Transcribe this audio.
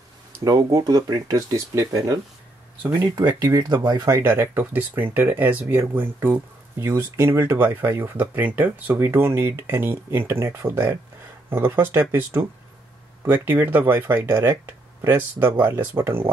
Now go to the printer's display panel. So we need to activate the Wi-Fi Direct of this printer, as we are going to use inbuilt Wi-Fi of the printer, so we don't need any internet for that. Now the first step is to activate the Wi-Fi Direct, press the wireless button.